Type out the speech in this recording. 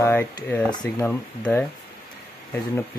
Light signal দেয়, এই জন্য।